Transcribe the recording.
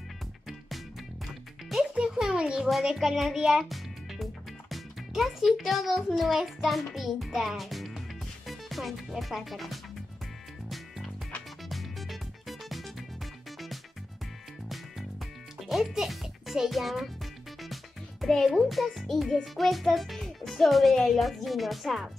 Este fue un libro de colorear. Casi todos no están pintados. Bueno, me falta acá. Este se llama Preguntas y Respuestas sobre los dinosaurios.